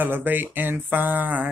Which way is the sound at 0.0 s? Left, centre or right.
Right.